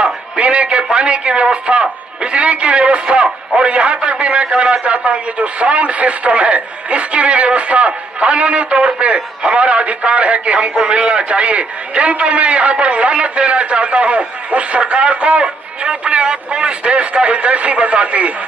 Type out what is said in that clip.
पीने के पानी की व्यवस्था, बिजली की व्यवस्था, और यहाँ तक भी मैं कहना चाहता हूँ ये जो साउंड सिस्टम है इसकी भी व्यवस्था कानूनी तौर पे हमारा अधिकार है कि हमको मिलना चाहिए। किंतु मैं यहाँ पर लानत देना चाहता हूँ उस सरकार को जो अपने आप को इस देश का हितैषी बताती।